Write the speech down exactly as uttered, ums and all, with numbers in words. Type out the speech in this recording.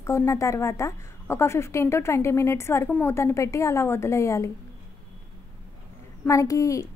ఉన్న తర్వాత ఒక fifteen to twenty minutes వరకు మూతను పెట్టి అలా వదిలేయాలి. మనకి.